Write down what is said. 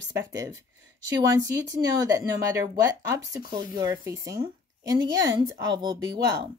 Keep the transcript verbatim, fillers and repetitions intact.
Perspective. She wants you to know that no matter what obstacle you're facing, in the end, all will be well.